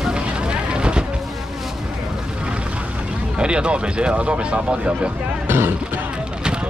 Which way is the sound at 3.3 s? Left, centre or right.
Right.